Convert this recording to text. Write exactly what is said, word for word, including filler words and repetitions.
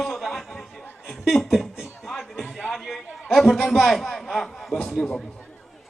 એ પ્રધાનભાઈ, બસ લ્યો બાબુ.